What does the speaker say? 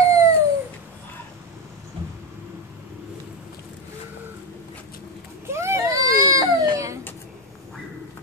Daddy!